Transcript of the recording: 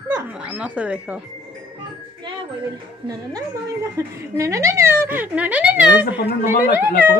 No, no se dejó. Ya, güey. No, no, no, no, no, no, no, no, no, no, no, no. Le está poniendo mal la.